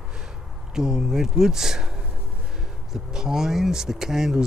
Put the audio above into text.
Dawn redwoods, the pines, the candles.